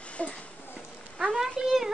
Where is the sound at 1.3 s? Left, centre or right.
Centre.